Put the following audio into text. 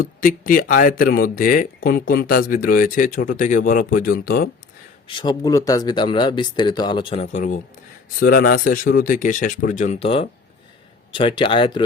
প্রত্যেকটি আয়াতের মধ্যে কোন কোন তাজবিদ রয়েছে ছোট থেকে বড় পর্যন্ত সবগুলো তাজবিদ আমরা বিস্তারিত আলোচনা করব। সূরা নাসের শুরু থেকে শেষ পর্যন্ত 6টি আয়াত।